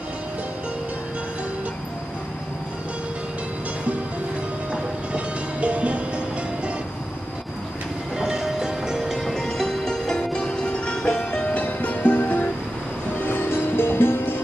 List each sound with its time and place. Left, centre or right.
5.1 s music: right
8.2 s music: centre
9.1 s music: centre; by 14.4 s left